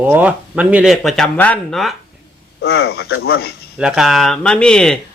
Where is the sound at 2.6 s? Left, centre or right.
Left.